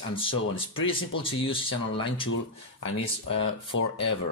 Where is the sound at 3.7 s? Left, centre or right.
Left.